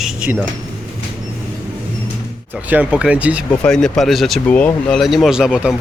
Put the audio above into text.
Ścina. Co, chciałem pokręcić, bo fajne parę rzeczy było, no ale nie można, bo tam.